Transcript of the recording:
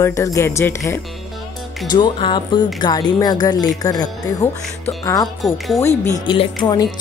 Inverter gadget है जो आप गाड़ी में अगर लेकर रखते हो तो आपको कोई भी इलेक्ट्रॉनिक।